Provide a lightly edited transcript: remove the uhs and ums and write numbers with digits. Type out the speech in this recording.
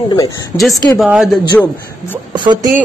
में, जिसके बाद जो फतेह।